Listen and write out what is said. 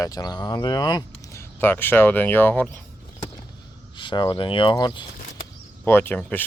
Я нагадую вам. Так, ще один йогурт. Ще один йогурт. Потім пішли.